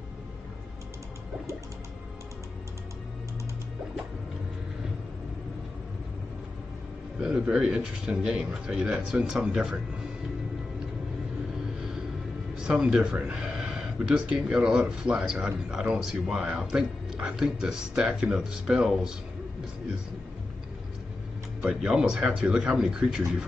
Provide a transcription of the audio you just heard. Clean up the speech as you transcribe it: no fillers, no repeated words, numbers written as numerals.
Been a very interesting game, I tell you that. It's been something different. Something different. But this game got a lot of flack. I don't see why. I think the stacking of the spells is, but you almost have to. Look how many creatures you